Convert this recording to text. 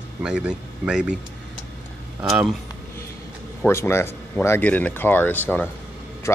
Maybe, maybe. Of course, when I get in the car, it's gonna